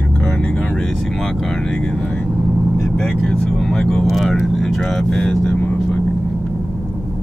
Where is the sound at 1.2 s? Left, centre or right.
Centre.